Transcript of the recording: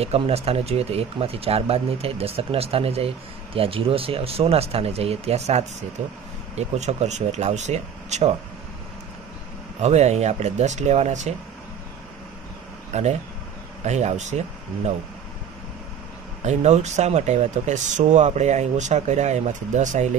એકમના સ્થાને જોઈએ તો એકમાંથી 4 બાદ નહીં થાય. દશકના સ્થાને જઈએ ત્યાં 0 છે. 100ના સ્થાને જઈએ ત્યાં 7 છે, તો એક ઓછો કરશો એટલે આવશે 6. હવે અહીં આપણે 10 લેવાના છે અને અહીં આવશે 9. અહીં 9 શા માટે આવ્યા? તો કે 100 આપણે અહીં ઓછા કર્યા, એમાંથી 10 અહીં લઈ.